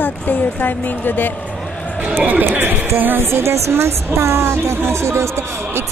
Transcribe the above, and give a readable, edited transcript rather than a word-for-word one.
っていうタイミングで。さて、前半終了しました。前半終了して1